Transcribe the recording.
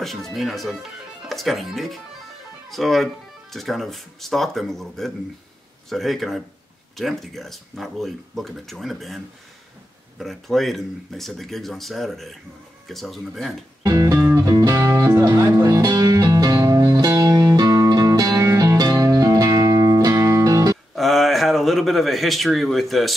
Questions me, and I said, that's kind of unique. So I just kind of stalked them a little bit and said, hey, can I jam with you guys? Not really looking to join the band, but I played and they said the gig's on Saturday. I guess I was in the band. I had a little bit of a history with the